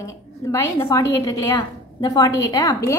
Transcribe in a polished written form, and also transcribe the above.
By இந்த 48 இருக்கு இல்லையா, இந்த 48ஐ அப்படியே.